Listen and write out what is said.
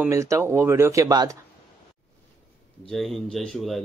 मिलता हूँ वो वीडियो के बाद। जय हिंद, जय शिवराय।